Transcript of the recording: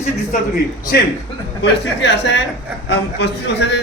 दिसता तुम्ही सेम परिस्थिती असं आहे. 35 वर्षाचे.